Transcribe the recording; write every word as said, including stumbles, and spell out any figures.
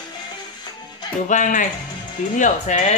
Từ vang này tín hiệu sẽ.